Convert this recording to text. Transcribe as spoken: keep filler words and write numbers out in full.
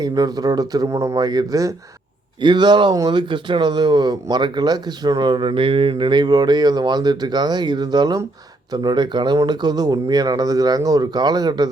இன்னொருத்தரோட திருமணம் ஆகிடுது. இருந்தாலும் அவங்க வந்து கிருஷ்ணனை வந்து மறக்கலை. கிருஷ்ணனோட நினை நினைவோடையே வந்து வாழ்ந்துட்டுருக்காங்க. இருந்தாலும் தன்னுடைய கணவனுக்கு வந்து உண்மையாக நடந்துக்கிறாங்க. ஒரு காலகட்டத்தில்.